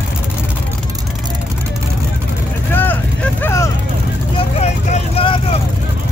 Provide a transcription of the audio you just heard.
Yes, sir. Yes, sir.